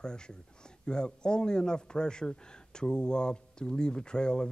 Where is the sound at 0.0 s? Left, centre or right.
Left.